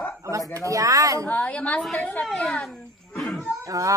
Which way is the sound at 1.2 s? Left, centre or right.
Centre.